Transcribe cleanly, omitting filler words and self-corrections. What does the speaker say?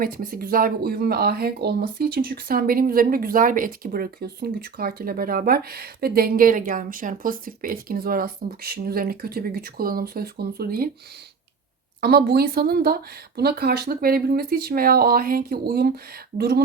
Etmesi, güzel bir uyum ve ahenk olması için, çünkü sen benim üzerimde güzel bir etki bırakıyorsun güç kartıyla beraber ve dengeyle gelmiş. Yani pozitif bir etkiniz var aslında bu kişinin üzerinde, kötü bir güç kullanımı söz konusu değil. Ama bu insanın da buna karşılık verebilmesi için veya o ahenki, uyum durumu.